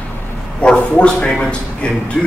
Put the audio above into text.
Or force payments in due.